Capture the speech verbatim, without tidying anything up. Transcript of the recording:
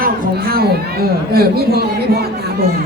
ของเฮา เออ เออมีพอกับมีพอตาบอด.